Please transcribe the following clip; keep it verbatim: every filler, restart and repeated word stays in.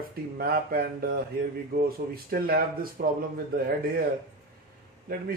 F T map, and uh, here we go. So we still have this problem with the head here. Let me